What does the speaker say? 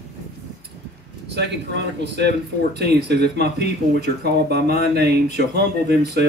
2 Chronicles 7:14 says, "If my people which are called by my name shall humble themselves